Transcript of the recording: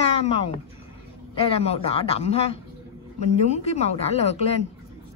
Màu đây là màu đỏ đậm ha, mình nhúng cái màu đỏ lợt lên.